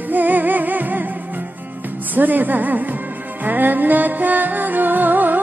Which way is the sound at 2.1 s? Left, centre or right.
Right.